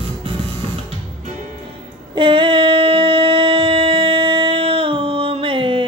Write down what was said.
Eu amei.